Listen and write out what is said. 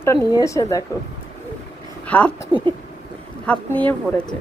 নিয়ে এসে দেখো, হাত নিয়ে পড়েছে।